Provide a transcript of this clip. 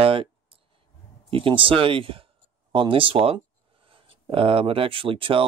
You can see on this one, it actually tells